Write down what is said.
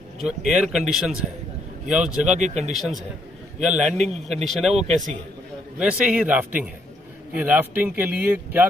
जो air conditions है या उस जगह की कंडीशंस है या लैंडिंग की कंडीशन है वो कैसी है। वैसे ही राफ्टिंग है कि राफ्टिंग के लिए क्या।